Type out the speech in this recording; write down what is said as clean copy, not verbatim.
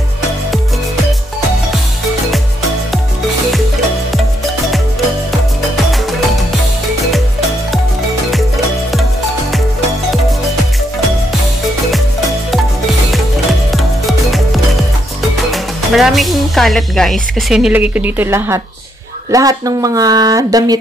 Maraming kalat guys kasi nilagay ko dito lahat. Lahat ng mga damit.